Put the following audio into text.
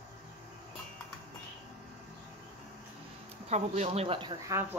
Probably only let her have